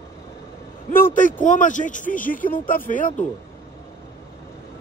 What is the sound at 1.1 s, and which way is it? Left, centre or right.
Speech, left.